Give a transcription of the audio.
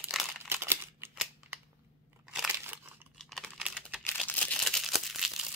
(no speech)